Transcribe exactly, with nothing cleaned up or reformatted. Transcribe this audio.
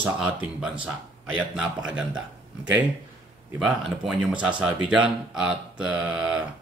Sa ating bansa. Kaya't napakaganda. Okay? Diba? Ano po ang inyong masasabi dyan? At uh,